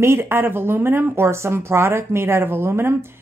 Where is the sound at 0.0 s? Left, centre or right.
Right.